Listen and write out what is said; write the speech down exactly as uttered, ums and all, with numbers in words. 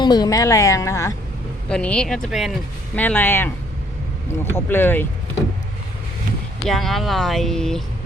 มือแม่แรงนะคะ ตัวนี้ก็จะเป็นแม่แรง ครบเลย ยางอะไหล่